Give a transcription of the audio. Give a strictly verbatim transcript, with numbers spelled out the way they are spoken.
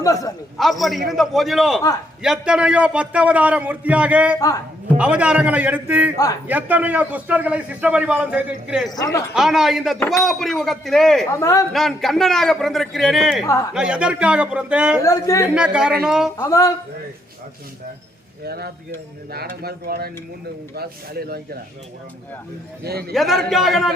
அப்படி இருந்த போதிலும் எத்தனையோ பத்தவதார மூர்த்தியாக அவதாரங்களை எடுத்து எத்தனையோ துஷ்டர்களை சிஷ்ட பரிபாலம் செய்திருக்கிறேன். ஆனா இந்த துவாபுரி யுகத்திலே நான் கண்ணனாக பிறந்திருக்கிறேனே, நான் எதற்காக பிறந்தேன்? என்ன காரணம்? எதற்காக நான்?